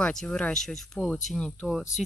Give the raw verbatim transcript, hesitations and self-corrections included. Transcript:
И выращивать в полутени, то